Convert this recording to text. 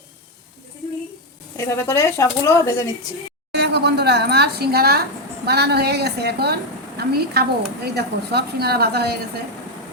এইভাবে করে সবগুলো ভেজে নিচ্ছি। দেখো বন্ধুরা, আমার সিঙ্গারা বানানো হয়ে গেছে, এখন আমি খাবো। এই দেখো সব সিঙ্গারা ভাজা হয়ে গেছে।